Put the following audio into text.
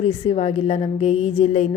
Receive ಆಗಿಲ್ಲ ನಮಗೆ ಈ ಜಿಲ್ಲೆ ಇನ್ನೂ.